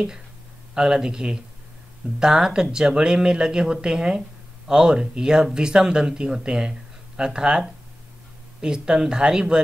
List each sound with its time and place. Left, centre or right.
0.7 s speech: centre